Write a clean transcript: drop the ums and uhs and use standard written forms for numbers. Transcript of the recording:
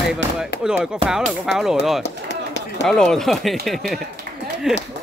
Ôi rồi, có pháo rồi, có pháo nổ rồi. Pháo nổ rồi.